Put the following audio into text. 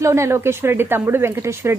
లోనే లోకేశ్వరరెడ్డి తమ్ముడు వెంకటేశ్వరరెడ్డి.